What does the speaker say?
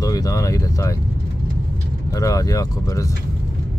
Ovih dana ide taj rad jako brzo.